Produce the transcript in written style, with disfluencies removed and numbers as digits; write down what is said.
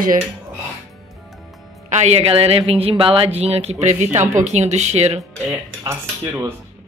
Aí a galera vem de embaladinho aqui pra evitar um pouquinho do cheiro. É asqueroso.